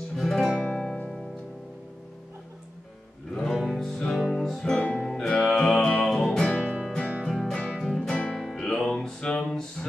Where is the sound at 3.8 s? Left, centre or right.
Centre.